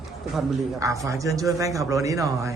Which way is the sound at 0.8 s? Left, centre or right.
Centre.